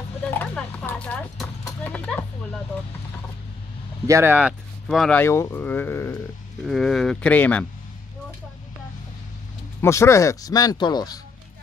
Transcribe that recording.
De ez nem megfázás, hanem így befulladott. Gyere át, van rá jó krémem. Most röhögsz, mentolos.